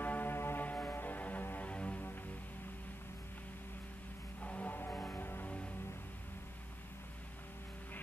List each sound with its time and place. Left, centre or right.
0.0 s music: left
4.4 s music: left